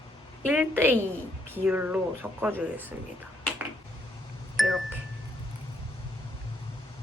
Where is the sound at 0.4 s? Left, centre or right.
Centre.